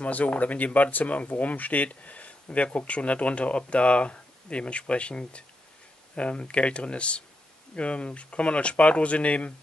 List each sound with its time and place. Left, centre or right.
0.0 s speech: left